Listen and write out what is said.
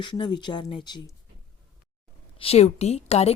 प्रश्न विचारण्याची. शेवटी.